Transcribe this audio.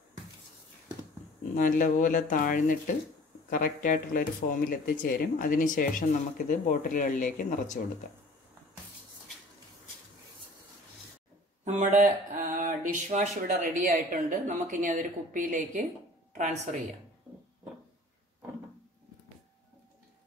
നല്ലപോലെ താഴ്ന്നിട്ട് കറക്റ്റായിട്ടുള്ളൊരു ഫോമിൽ എത്തിച്ചേരും. അതിനുശേഷം നമുക്കിത് ബോട്ടിലുകളിലേക്ക് നിറച്ചു കൊടുക്കാം. നമ്മുടെ ഡിഷ് വാഷ് ഇവിടെ റെഡി ആയിട്ടുണ്ട്. നമുക്കിനി അതൊരു കുപ്പിയിലേക്ക് ട്രാൻസ്ഫർ ചെയ്യാം.